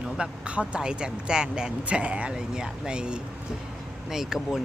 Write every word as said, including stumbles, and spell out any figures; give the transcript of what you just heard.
ว่าแบบเข้าใจแจ่มแจ้งแดงแจ๋อะไรเงี้ยใน ในกระบวน